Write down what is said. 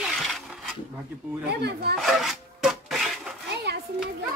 बाकी पूरा।